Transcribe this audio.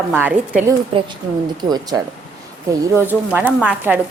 మారి తెలుగు ప్రేక్షకుల ముందుకి వచ్చాడు. ఇక ఈరోజు మనం మాట్లాడుకునే.